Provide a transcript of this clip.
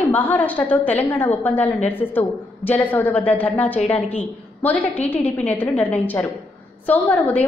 మహారాష్ట్రతో తెలంగాణ ఒప్పందాలను నిరసిస్తూ జలసౌధ వద్ద ధర్నా చేయడానికి మొదట టీటీడీపీ నేతలు నిర్ణయించారు. సోమవారం ఉదయం